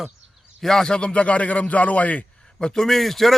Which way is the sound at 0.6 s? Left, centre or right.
Centre.